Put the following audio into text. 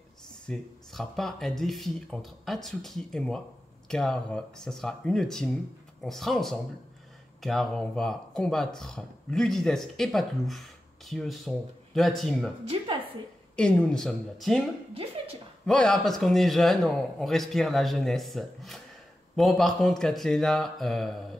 Ce sera pas un défi entre Atsuki et moi, car ça sera une team, on sera ensemble, car on va combattre Ludidesk et Patlouf, qui eux sont de la team du passé. Et nous, nous sommes de la team du futur. Voilà, parce qu'on est jeune, on respire la jeunesse. Bon, par contre, Kathléla,